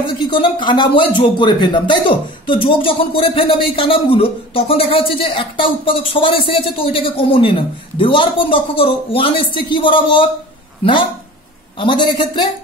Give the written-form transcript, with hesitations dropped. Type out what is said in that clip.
কি করলাম, কানাময় যোগ করে ফেললাম, তাই তো? তো যোগ যখন করে ফেললাম এই কানামগুলো, তখন দেখা যাচ্ছে যে একটা উৎপাদক সবার এসে গেছে, তো ওইটাকে কমন নিয়ে নাম। দেওয়ার পর লক্ষ্য করো 1 এসছে কি বরাবর না আমাদের এক্ষেত্রে।